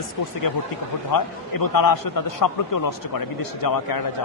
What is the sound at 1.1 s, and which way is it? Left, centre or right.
A man's voice, left.